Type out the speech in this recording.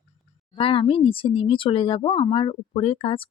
এবার আমি নিচে নেমে চলে যাব আমার উপরের কাজ।